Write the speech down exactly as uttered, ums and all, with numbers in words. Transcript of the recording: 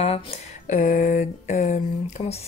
Euh, euh, comment ça